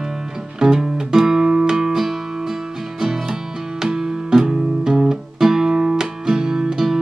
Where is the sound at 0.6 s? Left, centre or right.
Centre.